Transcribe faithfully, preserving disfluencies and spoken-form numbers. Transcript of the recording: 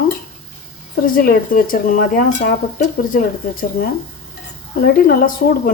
ஃப்ரிட்ஜில் எடுத்து வச்சுருங்க. மதியானம் சாப்பிட்டு ஃப்ரிட்ஜில் எடுத்து வச்சுருங்க. இல்லாட்டி நல்லா சூடு பண்ணி.